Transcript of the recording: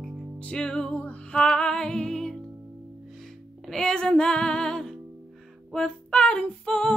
to hide. And isn't that worth fighting for?